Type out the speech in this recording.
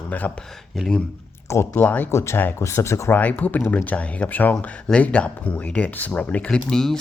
นะครับ อย่าลืมกดไลค์กดแชร์กด Subscribe เพื่อเป็นกำลังใจให้กับช่องเลขดับหวยเด็ดสำหรับในคลิปนี้